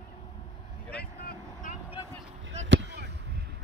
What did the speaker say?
Играй.